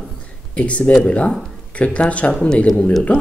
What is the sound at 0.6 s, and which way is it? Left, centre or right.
Speech, left.